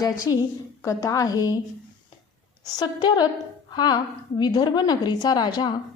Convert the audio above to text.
राजाची कथा आहे. सत्यरथ हा विदर्भ नगरीचा राजा.